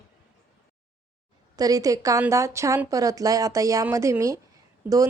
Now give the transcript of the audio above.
तर इथे कांदा छान परतलाय. आता यामध्ये मी 2